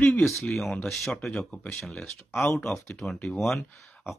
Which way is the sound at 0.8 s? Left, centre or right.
Centre.